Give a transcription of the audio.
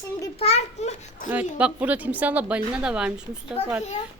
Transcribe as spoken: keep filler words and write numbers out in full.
Şimdi park mı? Evet, bak burada timsahla balina da varmış Mustafa. Bakayım.